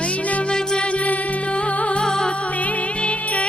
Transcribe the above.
વૈષ્ણવ જન તો તેને.